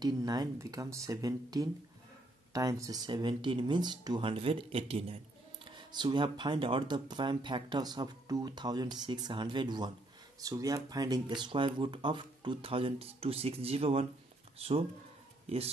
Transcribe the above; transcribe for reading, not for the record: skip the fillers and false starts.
9 becomes 17 times 17 means 289. So we have find out the prime factors of 2601. So we are finding the square root of 2601. So